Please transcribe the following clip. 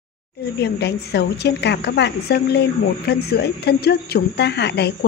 Từ điểm đánh dấu trên cạp các bạn dâng lên 1,5 phân, thân trước chúng ta hạ đáy quần.